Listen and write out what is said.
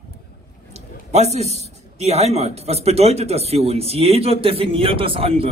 Was ist die Heimat? Was bedeutet das für uns? Jeder definiert das anders.